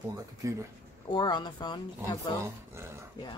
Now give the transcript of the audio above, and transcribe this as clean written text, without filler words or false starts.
On the computer. Or on the phone. You can have both. Yeah. Yeah.